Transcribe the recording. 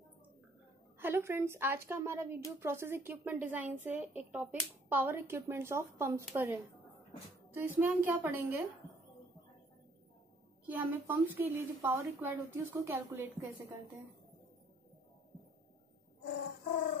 Hello friends, आज का हमारा video process equipment design से एक topic power equipments of pumps पर है। तो इसमें हम क्या पढ़ेंगे कि हमें पंप्स के लिए जो पावर रिक्वायर्ड होती है उसको कैलकुलेट कैसे करते हैं।